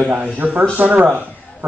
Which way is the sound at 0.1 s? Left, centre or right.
Right.